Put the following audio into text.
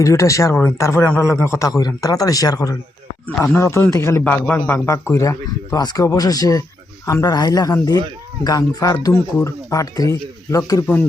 ভিডিওটা শেয়ার করেন, তারপরে আমরা লগে কথা কইরাম, তাড়াতাড়ি শেয়ার করেন। আপনারা অতদিন থেকে খালি বাঘ বাঘ বাঘ বাঘ কইরা, তো আজকে অবশেষে আমরা হাইলাকান্দির গাংফার দুমকুর পার্ট 3 লক্ষ্মীর।